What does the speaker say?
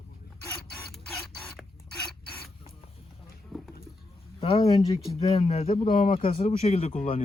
Daha önceki dönemlerde budama makasını bu şekilde kullanıyorduk.